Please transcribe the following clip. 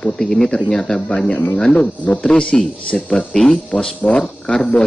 Putih ini ternyata banyak mengandung nutrisi seperti fosfor, karbohidrat,